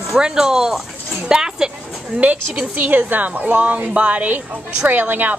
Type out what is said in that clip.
Brindle Basset mix. You can see his long body trailing out.